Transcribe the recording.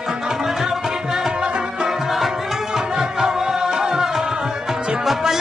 چې په.